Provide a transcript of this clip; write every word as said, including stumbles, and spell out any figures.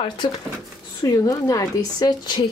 Artık suyunu neredeyse çek.